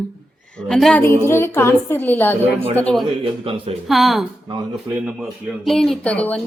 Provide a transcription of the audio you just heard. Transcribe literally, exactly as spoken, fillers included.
ಅಂದ್ರೆ ಅದು ಇದ್ರಲ್ಲಿ ಕಾಣಿಸ್ತಿರ್ಲಿಲ್ಲ ಅದು. ಮಾಡಿದ್ರೆ ಎದ್ದು ಕಾಣಿಸ್ತಾ ಇದೆ. ಹಾ. ನಾವು ಹಂಗ ಪ್ಲೇನ್, ನಮ್ಮ ಪ್ಲೇನ್. ಪ್ಲೇನ್ ಇತ್ತದು. ಒಂದ್.